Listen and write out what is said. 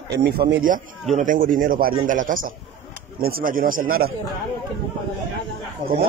En mi familia, yo no tengo dinero para arrendar la casa. Encima yo no hago nada. ¿Cómo?